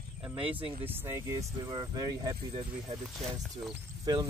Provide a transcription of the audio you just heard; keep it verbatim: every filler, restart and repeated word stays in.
Amazing this snake is. We were very happy that we had the chance to film.